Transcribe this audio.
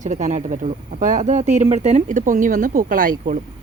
പറിച്ചെടുക്കാനായിട്ട് പറ്റുള്ളൂ. അപ്പോൾ അത് തീരുമ്പോഴത്തേനും ഇത് പൊങ്ങി വന്ന് പൂക്കളായിക്കോളും.